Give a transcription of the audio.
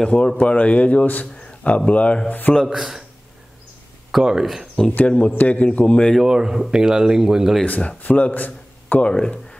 Mejor para ellos hablar flux cored, un termo técnico mejor en la lengua inglesa, flux cored.